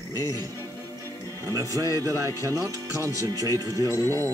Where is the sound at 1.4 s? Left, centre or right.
Right.